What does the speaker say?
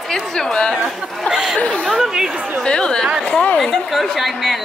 Inzoomen. Ik wil nog even Beelden. Kijk. En toen koos jij Melle.